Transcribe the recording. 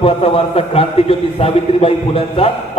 वारसा क्रांतीज्योती सावित्रीबाई फुल्यांचा.